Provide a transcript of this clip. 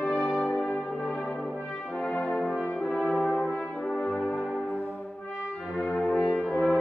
(no speech)